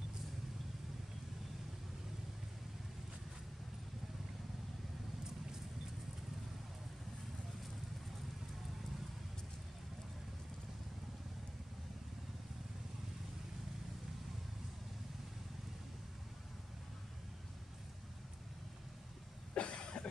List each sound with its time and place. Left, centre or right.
19.5 s cough: left